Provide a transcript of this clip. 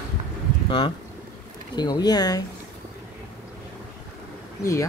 Hả? Chị ngủ với ai? Cái gì vậy?